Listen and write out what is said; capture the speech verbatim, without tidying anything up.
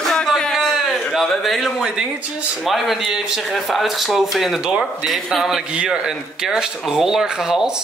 Ja, we hebben hele mooie dingetjes. Myron die heeft zich even uitgesloven in het dorp. Die heeft namelijk hier een kerstroller gehaald.